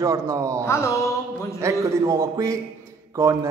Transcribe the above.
Buongiorno. Hello, buongiorno. Ecco di nuovo qui con